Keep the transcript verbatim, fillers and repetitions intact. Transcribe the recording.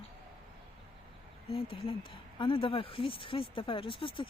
Гляньте, гляньте. А ну давай, хвіст, хвіст, давай, розпусти.